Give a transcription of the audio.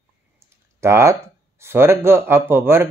तात, स्वर्ग अपवर्ग।